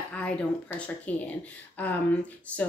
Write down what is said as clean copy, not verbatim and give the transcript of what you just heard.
I don't pressure can. So